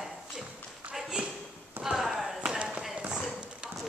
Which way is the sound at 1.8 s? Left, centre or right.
Centre.